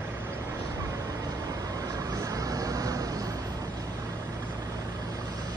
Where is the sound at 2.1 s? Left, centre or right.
Right.